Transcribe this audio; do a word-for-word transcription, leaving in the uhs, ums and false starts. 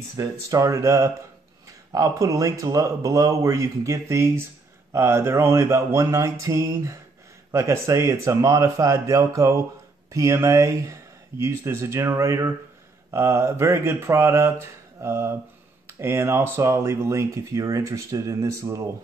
That started up. I'll put a link to lo below where you can get these. Uh, they're only about one nineteen. Like I say, it's a modified Delco P M A used as a generator. Uh, very good product. Uh, and also I'll leave a link if you're interested in this little